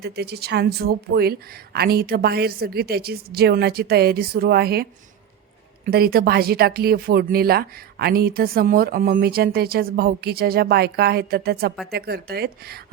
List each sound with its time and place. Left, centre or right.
0.0 s speech: right